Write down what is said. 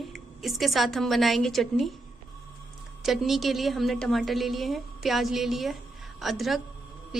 इसके साथ हम बनाएंगे चटनी। चटनी के लिए हमने टमाटर ले लिए हैं, प्याज ले लिए, अदरक।